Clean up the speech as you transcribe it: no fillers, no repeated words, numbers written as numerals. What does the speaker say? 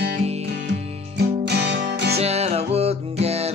Said I wouldn't get.